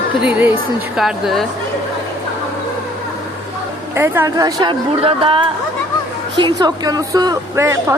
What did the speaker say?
Piri Reis'in çıkardığı. Evet arkadaşlar, burada da Hint Okyanusu ve